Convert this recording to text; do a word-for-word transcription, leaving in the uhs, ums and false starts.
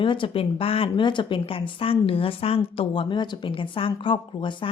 ไม่ว่าจะเป็นบ้าน ไม่ว่าจะเป็นการสร้างเนื้อสร้างตัว ไม่ว่าจะเป็นการสร้างครอบครัวสร้าง